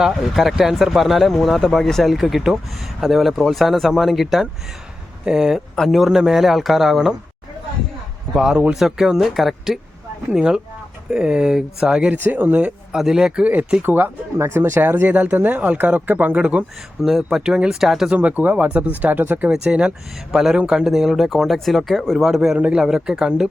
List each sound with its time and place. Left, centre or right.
0.1 s speech: centre
8.4 s speech: centre
10.3 s speech: centre
12.0 s speech: right
12.9 s speech: centre
13.4 s speech: right
15.1 s speech: right
17.0 s speech: centre
17.4 s speech: centre
18.1 s speech: right
19.0 s speech: right
19.5 s speech: right
20.3 s speech: centre
22.8 s speech: centre